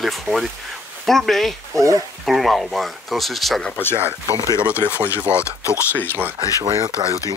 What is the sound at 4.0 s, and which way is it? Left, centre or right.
Speech, right.